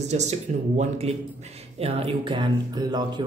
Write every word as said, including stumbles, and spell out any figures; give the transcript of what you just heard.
Just in one click uh, you can unlock your.